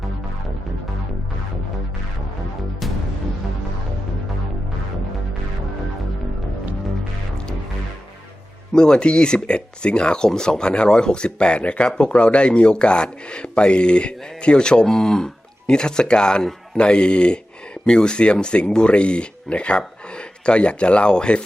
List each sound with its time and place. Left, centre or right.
8.7 s a man's voice: centre